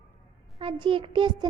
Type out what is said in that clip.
आजी एकटी असते.